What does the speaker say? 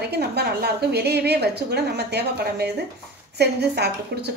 வரைக்கும் ரொம்ப நல்லாயிருக்கும். வெளியவே வச்சு கூட நம்ம தேவைப்படும் போது செஞ்சு சாப்பிட்டு குடிச்சு.